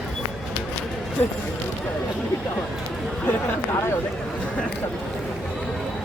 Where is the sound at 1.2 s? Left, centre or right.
Left.